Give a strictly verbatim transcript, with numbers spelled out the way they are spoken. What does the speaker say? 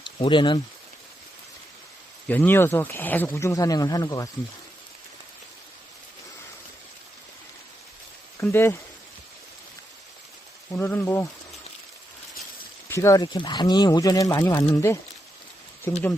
올해는 연이어서 계속 우중산행을 하는 것 같습니다. 근데 오늘은 뭐 비가 이렇게 많이 오전에 많이 왔는데 지금 좀.